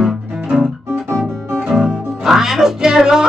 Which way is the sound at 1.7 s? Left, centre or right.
Centre.